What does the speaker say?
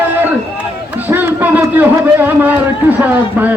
শিল্পপতি হবে আমার কৃষক ভাই।